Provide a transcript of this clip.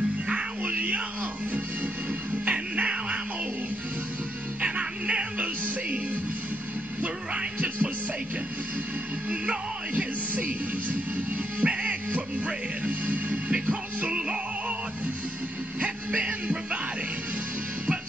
I was young, and now I'm old, and I've never seen the righteous forsaken, nor his seeds beg for bread, because the Lord has been providing. But